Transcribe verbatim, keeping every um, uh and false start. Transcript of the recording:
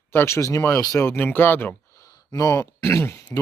Так що знімаю все одним кадром. Но.